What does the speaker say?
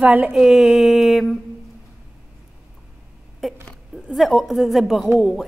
אבל זה ברור.